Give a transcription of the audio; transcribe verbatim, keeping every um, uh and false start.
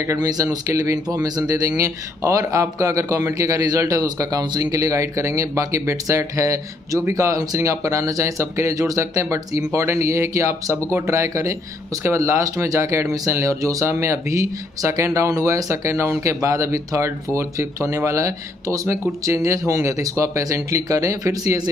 Admission, उसके लिए भी इंफॉर्मेशन दे देंगे। और आपका अगर कॉमेडके का रिजल्ट है तो उसका काउंसलिंग के लिए गाइड करेंगे। बाकी बेटसेट है, जो भी काउंसलिंग आप कराना चाहें सबके लिए जुड़ सकते हैं। बट इंपॉर्टेंट ये है कि आप सबको ट्राई करें, उसके बाद लास्ट में जाके एडमिशन लें। और जोसा में अभी सेकेंड राउंड हुआ है, सेकेंड राउंड के बाद अभी third fourth fifth होने वाला है, तो उसमें कुछ चेंजेस होंगे, तो इसको आप पेशेंटली करें। फिर सी एस।